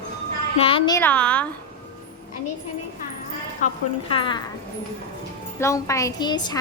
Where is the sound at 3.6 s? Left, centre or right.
Centre.